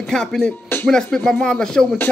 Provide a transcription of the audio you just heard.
Incompetent. When I spit my mind, I show and tell.